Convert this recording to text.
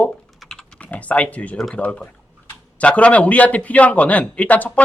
네, site user 이렇게 넣을 거예요. 자, 그러면 우리한테 필요한 거는 일단 첫 번째.